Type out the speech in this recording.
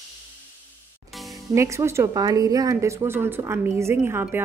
Next was Chaupal area and this was also amazing. यहाँ पे